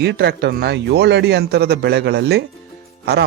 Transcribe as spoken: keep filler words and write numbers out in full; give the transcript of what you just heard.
ಈ ಟ್ರ್ಯಾಕ್ಟರ್ನ ಏಳು ಅಡಿ ಅಂತರದ ಬೆಳೆಗಳಲ್ಲಿ. ಆರಾಮ.